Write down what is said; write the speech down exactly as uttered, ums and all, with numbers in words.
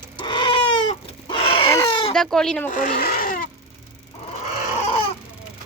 Friends, இதான் கோழி, நம்ம கோழி.